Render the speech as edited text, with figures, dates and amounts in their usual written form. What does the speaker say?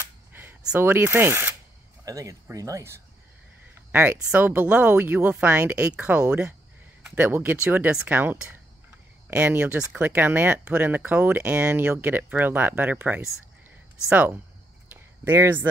So what do you think? I think it's pretty nice. All right, so below you will find a code that will get you a discount. And you'll just click on that, put in the code, and you'll get it for a lot better price. So there's the